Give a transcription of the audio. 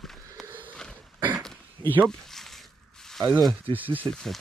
Ich hab, also das ist jetzt